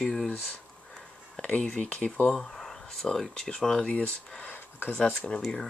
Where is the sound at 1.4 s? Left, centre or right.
Centre.